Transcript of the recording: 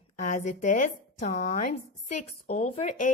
as it is times 6 over 8.